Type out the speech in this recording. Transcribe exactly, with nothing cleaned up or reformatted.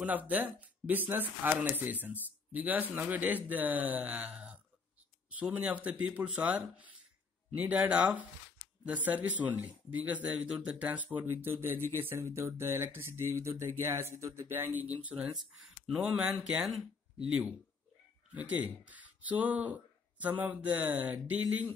One of the business organizations, because nowadays the so many of the peoples are needed of the service only, because the, without the transport, without the education, without the electricity, without the gas, without the banking, insurance, no man can live. Okay, so some of the dealing.